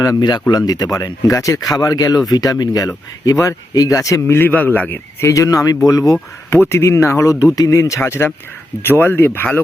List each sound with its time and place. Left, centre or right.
0.2 s speech: left
0.5 s speech: left
4.3 s a man's voice: left
5.2 s speech: left
6.5 s speech: left